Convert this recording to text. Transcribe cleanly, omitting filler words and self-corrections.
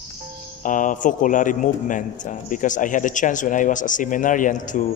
Focolare movement, because I had a chance when I was a seminarian to